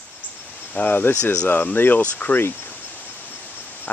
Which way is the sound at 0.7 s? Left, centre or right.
Left.